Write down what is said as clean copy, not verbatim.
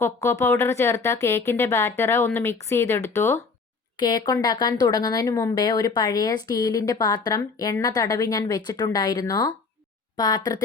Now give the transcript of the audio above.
Cocoa powder ചേർത്ത കേക്കിന്റെ batter ഒന്ന് മിക്സ് ചെയ്തെടുത്തു. കേക്ക് ഉണ്ടാക്കാൻ തുടങ്ങുന്നതിന് മുമ്പേ ഒരു പഴയ സ്റ്റീലിന്റെ പാത്രം എണ്ണ തടവി ഞാൻ വെച്ചിട്ടുണ്ടായിരുന്നു. പാത്രത്തിൽ.